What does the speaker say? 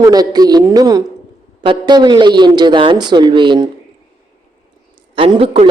உனக்கு இன்னும் பத்தவில்லை என்றுதான் சொல்வேன். அன்பு.